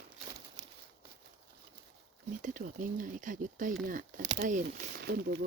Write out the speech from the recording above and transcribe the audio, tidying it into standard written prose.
มีแต่ดอกใหญ่ๆ ค่ะ อยู่ใต้หญ้า ใต้ต้นบัวบ